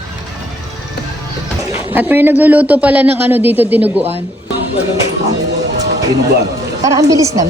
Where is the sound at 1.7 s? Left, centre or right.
Centre.